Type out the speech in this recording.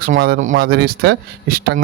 మాదిరిస్తే ఇష్టంగా.